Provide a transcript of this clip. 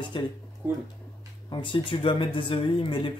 L'escalier. Cool. Donc si tu dois mettre des EI, mets-les.